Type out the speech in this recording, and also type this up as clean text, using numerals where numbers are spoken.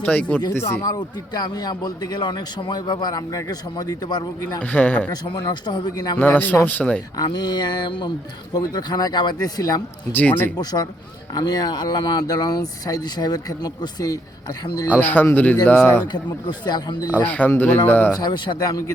করতেছি। আমার অতীতটা আমি বলতে গেলে অনেক সময় ব্যাপার, আপনাকে সময় দিতে পারবো কিনা, আপনার সময় নষ্ট হবে কিনা না না, সমস্যা নাই। আমি পবিত্র খানা কাবাতে ছিলাম অনেক বছর। আমি আল্লামা দেলান সাইদি সাহেবের খেদমত করছি, আলহামদুলিল্লাহ। আলহামদুলিল্লাহ। সাহেবের খেদমত করছি, আলহামদুলিল্লাহ। আলহামদুলিল্লাহ। সাহেবের সাথে আমি।